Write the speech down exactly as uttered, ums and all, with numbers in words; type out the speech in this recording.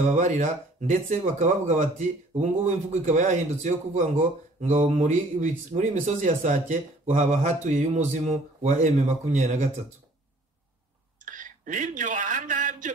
Babarira, ndetse bakaba bavuga bati ubu ngubu imvugo ikaba yahindutse yo kuvuga ngo ngo muri muri iyi misozi ya Sake ngo haba hatuye y'umuzimu wa M makumyabiri na gatatu. Nibyo, ahangaha byo.